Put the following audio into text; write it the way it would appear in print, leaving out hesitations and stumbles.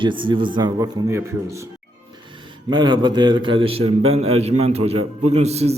Ücretsiz yıldızname bakımını yapıyoruz. Merhaba değerli kardeşlerim, ben Ercüment Hoca. Bugün siz